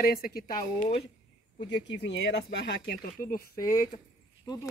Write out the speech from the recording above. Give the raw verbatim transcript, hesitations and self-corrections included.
Diferença que tá hoje, o dia que vieram, as barraquinhas estão tudo feitas, tudo.